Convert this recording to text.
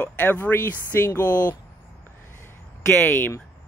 Every single game.